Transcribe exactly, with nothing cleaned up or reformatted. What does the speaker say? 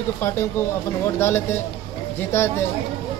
पार्टियों को अपन वोट डाले थे, जीताए थे।